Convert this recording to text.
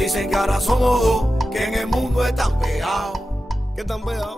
Dicen que ahora somos dos, que en el mundo están pegados. Que están pegados.